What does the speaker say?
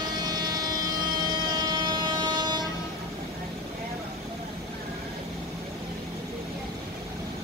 (no speech)